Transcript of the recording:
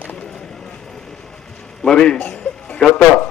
మరి గత